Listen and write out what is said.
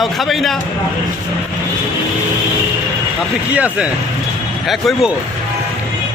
খাবেই না। আপনি কি আছে? হ্যাঁ কইব।